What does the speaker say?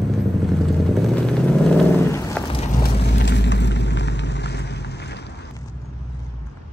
(no speech)